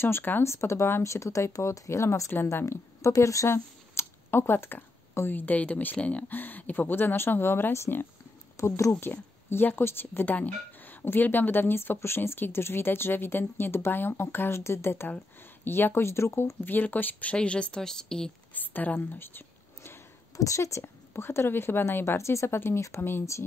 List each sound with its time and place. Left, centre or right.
0.0 s speech: left
3.4 s speech: left
8.5 s speech: left
9.0 s speech: left
16.6 s speech: left; by 18.3 s centre
18.5 s a sound: left
20.3 s speech: left